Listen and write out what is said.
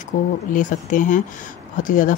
को ले सकते हैं। बहुत ही ज़्यादा।